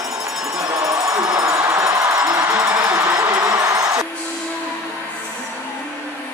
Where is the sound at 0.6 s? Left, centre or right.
Right.